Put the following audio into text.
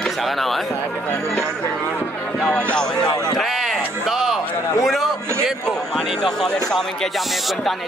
Se ha ganado, ¿eh? 3, 2, 1, tiempo. Manito, joder, saben que ya me cuentan el